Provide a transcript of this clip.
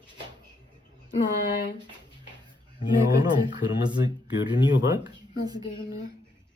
Nein. Niye oğlum? Kırmızı görünüyor bak. Nasıl görünüyor?